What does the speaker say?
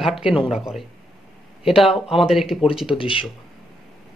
ঘাটকে নোংরা করে। এটা আমাদের একটি পরিচিত দৃশ্য।